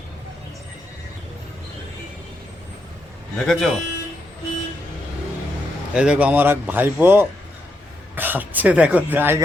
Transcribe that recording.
দেখেছো? এই দেখো আমার এক ভাইপো খাচ্ছে, দেখো জায়গা।